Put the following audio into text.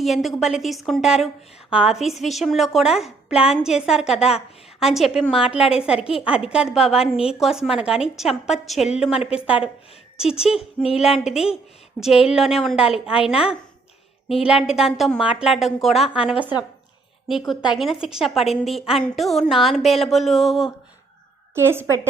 ఎందుకు బలి తీసుకుంటారు? ఆఫీస్ విషయంలో కూడా ప్లాన్ చేశారు కదా అని చెప్పి మాట్లాడేసరికి, అది కాదు బావా, నీకోసం అనగాని చెంప చెల్లు మనిపిస్తాడు. చిచి, నీలాంటిది జైల్లోనే ఉండాలి. అయినా నీలాంటి దాంతో మాట్లాడడం కూడా అనవసరం, నీకు తగిన శిక్ష పడింది అంటూ non bailable case పెట్టే.